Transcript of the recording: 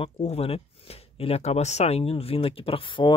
Uma curva, né? Ele acaba saindo, vindo aqui para fora.